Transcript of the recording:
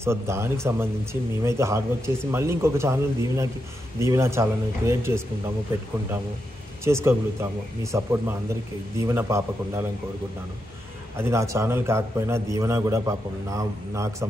So దానికి సంబంధించి మేమైతే హార్డ్ వర్క్ చేసి మళ్ళీ ఇంకొక ఛానల్ దీవెన ఛానల్ క్రియేట్ చేసుకుంటాము, పెట్టుకుంటాము, చేసుకోగలుగుతాము. మీ సపోర్ట్ మా అందరికీ దీవెన పాపకు ఉండాలని కోరుకుంటున్నాను. అది నా ఛానల్ కాకపోయినా దీవెన కూడా పాపం నాకు.